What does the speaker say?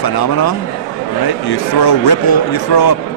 Phenomena, right? You throw ripple, you throw up.